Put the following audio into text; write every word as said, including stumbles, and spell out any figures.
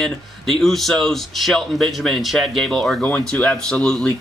The Usos, Shelton Benjamin, and Chad Gable are going to absolutely